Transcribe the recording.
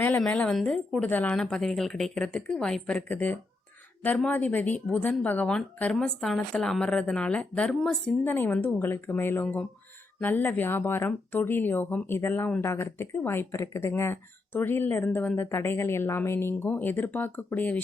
மேலே மேலே வந்து கூடுதலான பதவிகள் கிடைக்கிறதுக்கு வாய்ப்பு இருக்குது. தர்மாதிபதி புதன் பகவான் கர்மஸ்தானத்தில் அமர்றதுனால தர்ம சிந்தனை வந்து உங்களுக்கு மேலோங்கும். நல்ல வியாபாரம், தொழில் யோகம் இதெல்லாம் உண்டாகிறதுக்கு வாய்ப்பு இருக்குதுங்க. தொழிலில் இருந்து வந்த தடைகள் எல்லாமே நீங்கும். எதிர்பார்க்கக்கூடிய